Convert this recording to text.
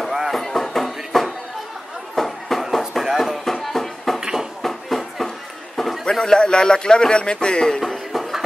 Trabajo, cumplir con lo esperado. Bueno, la clave realmente.